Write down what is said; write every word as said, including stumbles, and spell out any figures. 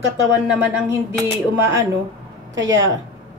Katawan naman ang hindi umaano, kaya.